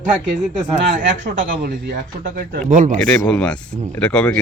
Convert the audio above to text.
কেজিতে না, 100 টাকা বলেছি, 100 টাকাই তো। ভোল মাছ। এটাই ভোল মাছ। এটা কবে?